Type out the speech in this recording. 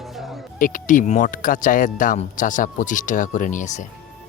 একটি মটকা চায়ের দাম চাচা 25 টাকা করে নিয়েছে।